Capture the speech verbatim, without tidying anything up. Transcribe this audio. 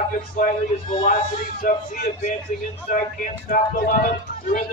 Slightly is Velocity Subsea advancing inside, Can't Stop the Lemon. They're in the